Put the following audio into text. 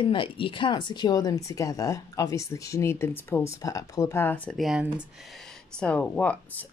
You can't secure them together, obviously, because you need them to pull apart at the end. So what